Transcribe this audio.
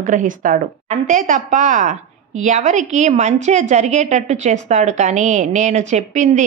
అనుగ్రహిస్తాడు. అంతే తప్ప ఎవరికి మంచే జరిగేటట్టు చేస్తాడు. కానీ నేను చెప్పింది.